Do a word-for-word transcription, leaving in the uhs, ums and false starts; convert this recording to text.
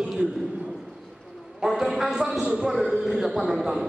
On était ensemble sur le toit des véhicules il n'y a pas longtemps.